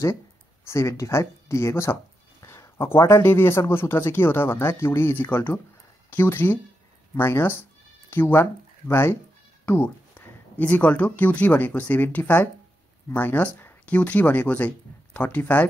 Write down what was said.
चाहिँ 75 दिएको छ। क्वार्टाइल डेभिएसनको सूत्र चाहिँ के हो त भन्दा QD is equal to Q3 minus Q1 by 2 is equal to Q3 भनेको 75 माइनस Q3 भनेको चाहिँ 35।